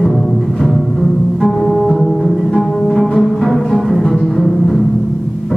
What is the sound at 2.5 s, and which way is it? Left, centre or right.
Music, centre.